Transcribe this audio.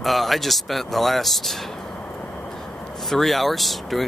I just spent the last 3 hours doing